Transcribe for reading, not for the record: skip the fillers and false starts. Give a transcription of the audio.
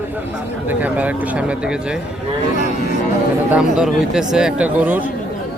দেখে আমরা একটু সামনের দিকে যাই। এখানে দাম দর হইতেছে একটা গরুর।